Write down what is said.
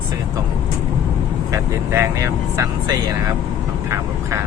ซื้อตรง แฟลตดินแดงเนี่ยชั้น4นะครับลองถามลูกค้า